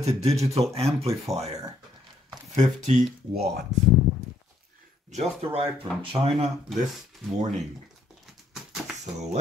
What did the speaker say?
Digital amplifier, 50 watt. Just arrived from China this morning. So